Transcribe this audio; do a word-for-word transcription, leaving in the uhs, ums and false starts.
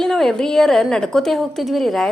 ನಾವು every year ನಡ್ಕೋತೆ ಹೋಗ್ತಿದ್ವಿ ರೀ. ರಾಯ.